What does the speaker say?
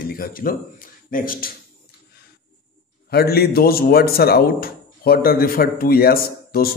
লেখা হচ্ছিল। Next, hardly those words are out what are referred to as those.